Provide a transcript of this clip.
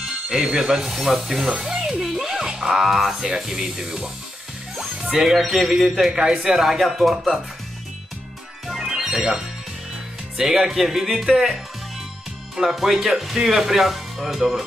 Еј, вие двајца си имаат тимнат. А, сега ќе видите ви убаво. Сега ќе видите кај се раѓа тортата. Сега. Сега ќе видите на кој ќе... Ти бе, пријател. Е, добро.